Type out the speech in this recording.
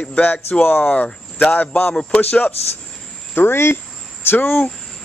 Back to our dive bomber push-ups. 3, 2,